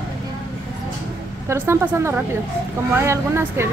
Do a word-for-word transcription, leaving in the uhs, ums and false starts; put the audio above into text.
Pero están pasando rápido. Como hay algunas que